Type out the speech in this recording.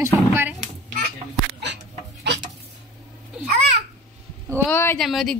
সব পারে। ওই যে আমি ওদিক।